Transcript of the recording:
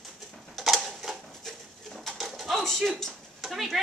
Oh shoot! Somebody grab.